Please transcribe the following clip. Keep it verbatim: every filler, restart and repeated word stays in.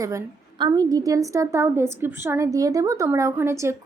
Seven. আমি ডিটেলসটা তাও ডেসক্রিপশনে দিয়ে দেবো, তোমরা ওখানে চেক।